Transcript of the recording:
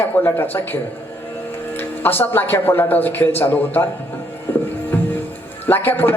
कोलाटाचा खेळ, असाच लाख्या कोलाटाचा खेळ चालू होता. लाख्या कोलाट.